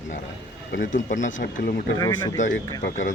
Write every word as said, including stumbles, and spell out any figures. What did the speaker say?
आहे. पण इथून पन्नास साठ किलोमीटरवर सुद्धा एक प्रकरण.